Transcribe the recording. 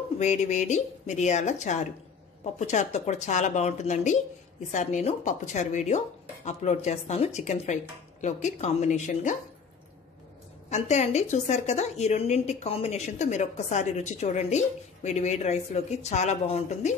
వేడి వేడి మిరియాల చారు పప్పు చారుతో కూడా చాలా బాగుంటుందండి. ఈసారి నేను పప్పు చారు వీడియో అప్లోడ్ చేస్తాను చికెన్ ఫ్రైలోకి కాంబినేషన్గా. అంతే అండి, చూసారు కదా ఈ రెండింటి కాంబినేషన్తో మీరు ఒక్కసారి రుచి చూడండి. వేడి వేడి రైస్లోకి చాలా బాగుంటుంది.